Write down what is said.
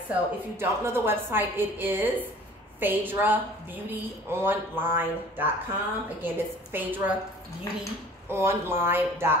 So if you don't know the website, it is phaedrabeautyonline.com. Again, it's phaedrabeautyonline.com.